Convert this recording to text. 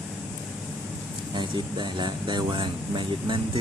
ให้จิตได้ละได้วาง ไม่ยึดมั่นถือ